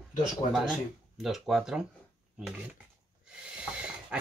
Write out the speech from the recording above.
2-4, ¿vale? Sí. 2-4. Muy bien.